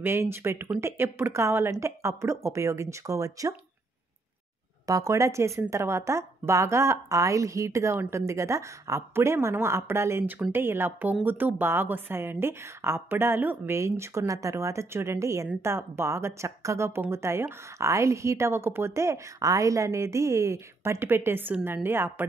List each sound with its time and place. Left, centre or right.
0.0 s a woman's voice: right
4.8 s a woman's voice: right
13.7 s a woman's voice: right